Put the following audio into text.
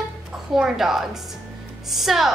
Corn dogs. So,